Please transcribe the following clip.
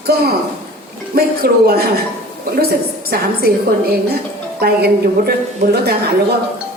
ก็ ไม่กลัวค่ะรู้สึก3-4 คนเองนะไปกันอยู่บนรถทหารแล้วก็